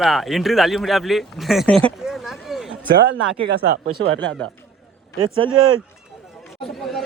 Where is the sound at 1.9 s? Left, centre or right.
Centre.